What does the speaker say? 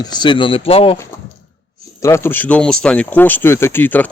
Сильно не плавав. Трактор в чудовому стані. Коштує такий трактор.